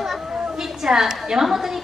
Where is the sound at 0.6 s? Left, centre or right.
Centre.